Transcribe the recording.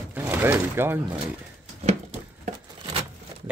Oh, there we go, mate.